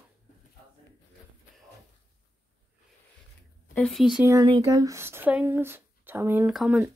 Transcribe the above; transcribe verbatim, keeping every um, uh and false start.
If you see any ghost things, tell me in the comments.